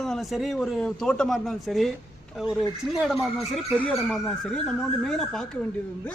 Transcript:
இருந்தாலும் சரி, ஒரு தோட்டமாக இருந்தாலும் சரி, ஒரு சின்ன இடமா இருந்தாலும் சரி, பெரிய இடமா இருந்தாலும் சரி, நம்ம வந்து மெயினாக பார்க்க வேண்டியது வந்து.